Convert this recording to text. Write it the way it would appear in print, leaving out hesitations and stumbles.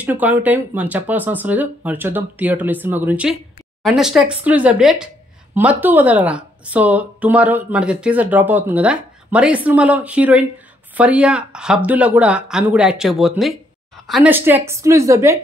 Comedy time మనం చెప్పాల్సిన అవసరం లేదు, మరి చూద్దాం థియేటర్లో ఈ సినిమా గురించి. And next exclusive update Mathu Vadalara. So tomorrow మనకి టీజర్ డ్రాప్ అవుతుంది కదా, మరి ఈ సినిమాలో హీరోయిన్ ఫరియా అబ్దుల్లా కూడా ఆమె కూడా యాక్ట్ చేయబోతుంది. And next exclusive update.